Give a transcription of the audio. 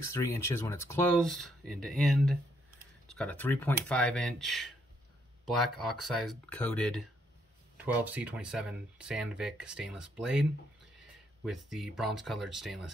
3 inches when it's closed, end to end. It's got a 3.5 inch black oxide coated 12C27 Sandvik stainless blade with the bronze colored stainless.